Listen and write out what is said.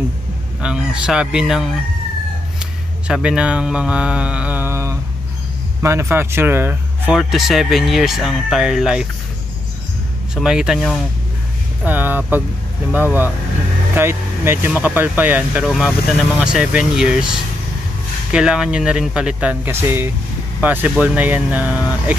Ang sabi ng mga manufacturer, 4 to 7 years ang tire life. So makikita nyo pag halimbawa kahit medyo makapal pa yan pero umabot na ng mga 7 years, kailangan nyo na rin palitan kasi possible na yan na.